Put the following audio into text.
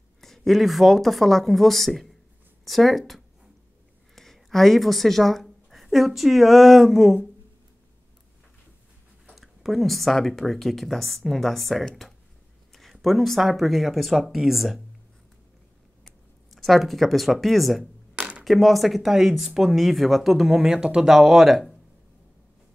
Ele volta a falar com você, certo? Aí você já, eu te amo. Pois não sabe por que que não dá certo. Pois não sabe por que que a pessoa pisa. Sabe por que que a pessoa pisa? Porque mostra que tá aí disponível a todo momento, a toda hora.